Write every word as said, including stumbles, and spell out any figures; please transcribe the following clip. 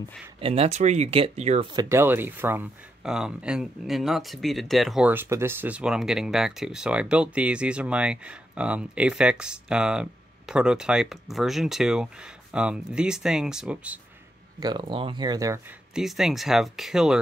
And that's where you get your fidelity from. Um, and, and not to beat a dead horse, but this is what I'm getting back to. So I built these. These are my um, Aphex uh, prototype version two. Um, these things, whoops, got a long hair there. These things have killer